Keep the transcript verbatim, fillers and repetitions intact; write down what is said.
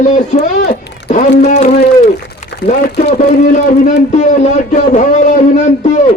केल्याशिवाय थांबणार नाही. लाडक्या बहिणीला विनंती आहे, लाडक्या भावाला विनंती आहे.